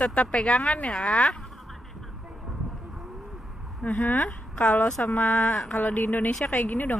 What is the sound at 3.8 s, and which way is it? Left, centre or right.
Speech, left.